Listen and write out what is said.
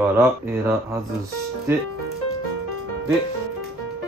からエラ外して、で。